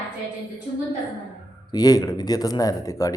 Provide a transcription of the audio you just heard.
चिंगून टाक मला. तू ये इकडे, मी देतच नाही आता ते काडी.